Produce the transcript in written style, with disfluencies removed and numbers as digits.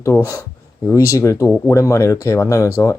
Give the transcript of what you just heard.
또 의식을 또 오랜만에 이렇게 만나면서.